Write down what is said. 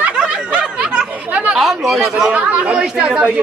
Armleuchter! Armleuchter.